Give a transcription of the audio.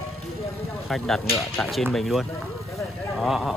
Khách đặt ngựa tại trên mình luôn. Đó, họ.